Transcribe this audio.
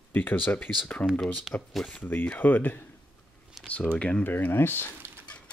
because that piece of chrome goes up with the hood. So again, very nice.